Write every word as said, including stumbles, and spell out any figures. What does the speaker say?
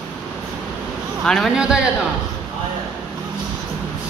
هاڻي وڃو ٿا ڇا توهان؟